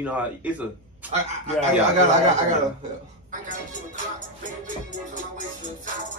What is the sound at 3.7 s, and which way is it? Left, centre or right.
Music, right.